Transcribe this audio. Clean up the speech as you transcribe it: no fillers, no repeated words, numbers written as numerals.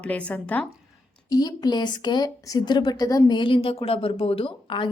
Place ಅಂತ. ಈ ಪ್ಲೇಸ್ಗೆ ಸಿದ್ದರಬೆಟ್ಟದ ಮೇಲಿಂದ ಕೂಡ ಬರ್ಬೋದು. ಹಾಗೆ.